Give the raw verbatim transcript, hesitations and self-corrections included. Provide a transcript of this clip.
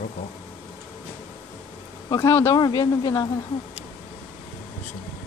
我看我等会儿别别拿回来。